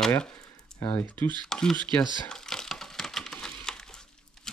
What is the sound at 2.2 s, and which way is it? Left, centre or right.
Typing, centre.